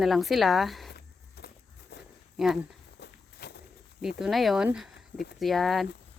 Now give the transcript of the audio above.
Na lang sila. Yan. Dito na yon. Dito yan.